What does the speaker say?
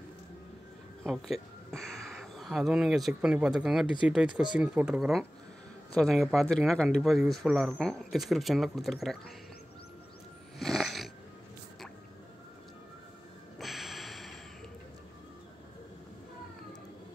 Okay, அதுவும் நீங்கள் check பண்ணி பார்த்துக்கோங்க. District wise question போட்டிருக்கிறோம். ஸோ அதை நீங்கள் பார்த்துட்டிங்கன்னா கண்டிப்பாக அது யூஸ்ஃபுல்லாக இருக்கும். டிஸ்கிரிப்ஷனில் கொடுத்துருக்குறேன்.